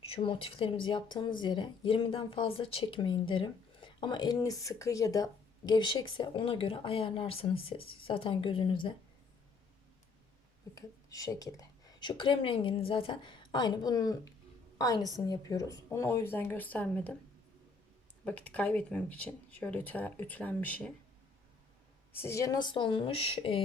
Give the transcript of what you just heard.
Şu motiflerimizi yaptığımız yere 20'den fazla çekmeyin derim. Ama eliniz sıkı ya da gevşekse ona göre ayarlarsınız siz. Zaten gözünüze. Bakın şu şekilde. Şu krem rengini zaten aynı bunun aynısını yapıyoruz. Onu o yüzden göstermedim. Vakit kaybetmemek için. Şöyle ütülenmişi. Sizce nasıl olmuş?